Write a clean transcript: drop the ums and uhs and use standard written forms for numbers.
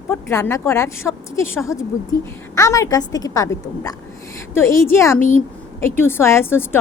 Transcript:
রান্না করার সবথেকে সহজ বুদ্ধি আমার কাছ থেকে পাবে তোমরা। তো এই যে আমি একটু সয়া সস,